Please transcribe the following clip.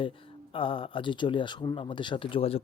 আজই চলে আসুন, আমাদের সাথে যোগাযোগ।